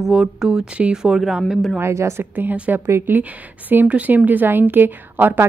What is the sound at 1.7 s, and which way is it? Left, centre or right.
Speech, right.